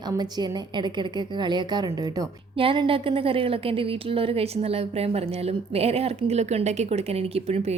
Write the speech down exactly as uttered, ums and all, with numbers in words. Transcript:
അമ്മച്ചി എന്നെ ഇടയ്ക്കിടയ്ക്കൊക്കെ കളിയാക്കാറുണ്ട് കേട്ടോ. ഞാൻ ഉണ്ടാക്കുന്ന കറികളൊക്കെ എന്റെ വീട്ടിലുള്ളവർ കഴിച്ച് നല്ല അഭിപ്രായം പറഞ്ഞാലും വേറെ ആർക്കെങ്കിലുമൊക്കെ ഉണ്ടാക്കി കൊടുക്കാൻ എനിക്കിപ്പോഴും.